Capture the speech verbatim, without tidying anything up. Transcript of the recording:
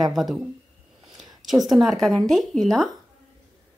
అవ్వదు. చూస్తున్నారు కదండి, ఇలా.